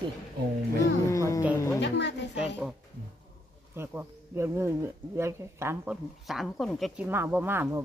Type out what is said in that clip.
โอ้ แม่น พอแตกออก จักมาแต่ไส แตกออก แตกออก เดี๋ยวนี้เหลือสามคน สามคนจะสิมาบ่มาบ่